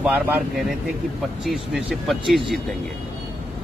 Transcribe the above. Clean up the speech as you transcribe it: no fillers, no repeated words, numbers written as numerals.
बार बार कह रहे थे कि 25 में से 25 जीतेंगे।